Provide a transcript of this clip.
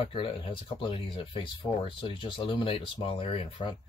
It has a couple of LEDs that face forward, so they just illuminate a small area in front.